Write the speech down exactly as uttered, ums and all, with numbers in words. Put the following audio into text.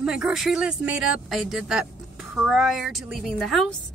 My grocery list made up. I did that prior to leaving the house.